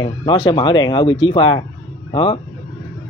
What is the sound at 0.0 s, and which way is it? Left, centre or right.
Speech, centre.